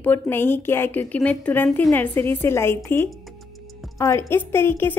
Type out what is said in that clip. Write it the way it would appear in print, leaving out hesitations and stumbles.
Report नहीं किया है क्योंकि मैं तुरंत ही नर्सरी से लाई थी। और इस तरीके से।